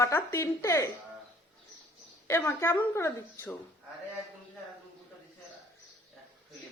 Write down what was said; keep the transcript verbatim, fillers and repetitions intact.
কটা? তিনটে? এমা, কেমন করে দিচ্ছ? আরে একদম। একদম।